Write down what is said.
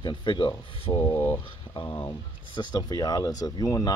Configure for system for your island. So if you want